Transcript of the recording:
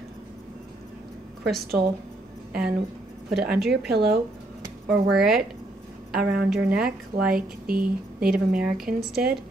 Crystal and put it under your pillow or wear it around your neck like the Native Americans did.